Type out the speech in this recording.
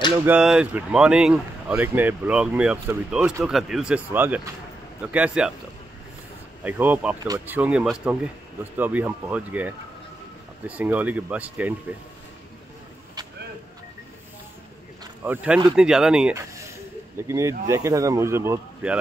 Hello guys, good morning और एक नए ब्लॉग में आप सभी दोस्तों का दिल से स्वागत। तो कैसे आप सब? I hope आप सब अच्छे होंगे, मस्त होंगे। दोस्तों अभी हम पहुंच गए हैं अपने सिंगरौली के बस स्टैंड पे और ठंड उतनी ज़्यादा नहीं है, लेकिन ये जैकेट है ना मुझे बहुत प्यारा।